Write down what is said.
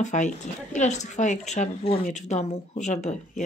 Fajki. Ileż tych fajek trzeba by było mieć w domu, żeby je